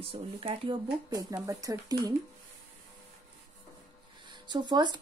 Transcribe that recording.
So look at your book, page number 13. So first